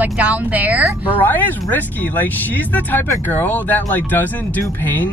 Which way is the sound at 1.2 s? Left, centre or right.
Left.